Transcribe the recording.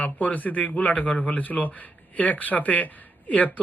পরিস্থিতি গুলাটে করে ফেলেছিল। একসাথে এত।